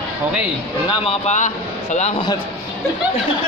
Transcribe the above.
Okay, yun na mga pa. Salamat.